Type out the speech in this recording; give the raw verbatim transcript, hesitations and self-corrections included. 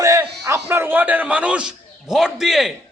আপনার ওয়ার্ডের মানুষ ভোট দিয়ে।